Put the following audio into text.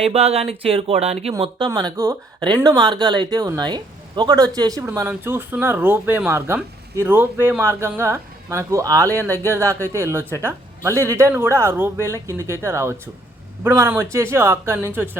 పైభాగానికి చేరుకోవడానికి మొత్తం మనకు రెండు మార్గాలు అయితే ఉన్నాయి. ఒకటి వచ్చేసి ఇప్పుడు మనం చూస్తున్న రోప్వే మార్గం. ఈ రోప్వే మార్గంగా మనకు ఆలయం దగ్గర దాకా అయితే వెళ్ళొచ్చట. మళ్ళీ రిటర్న్ కూడా ఆ రోప్వేలో కిందికైతే రావచ్చు. ఇప్పుడు మనం వచ్చేసి అక్కడి నుంచి వచ్చినాం.